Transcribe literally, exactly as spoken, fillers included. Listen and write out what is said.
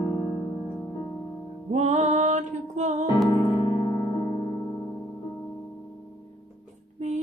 Want your glory.